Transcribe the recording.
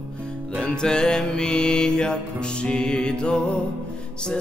Dhent e mia kush i do. Se.